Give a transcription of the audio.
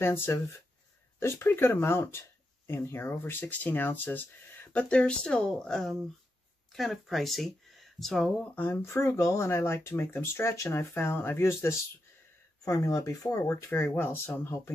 Expensive. There's a pretty good amount in here, over 16 ounces, but they're still kind of pricey. So I'm frugal and I like to make them stretch, and I've used this formula before. It worked very well, so I'm hoping.